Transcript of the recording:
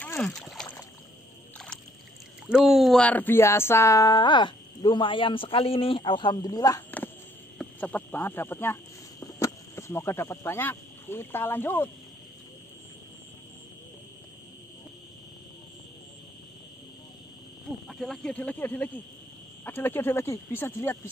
Luar biasa. Lumayan sekali ini, alhamdulillah. Cepet banget dapatnya. Semoga dapat banyak. Kita lanjut. Ada lagi, ada lagi, ada lagi. Ada lagi, ada lagi. Bisa dilihat, bisa.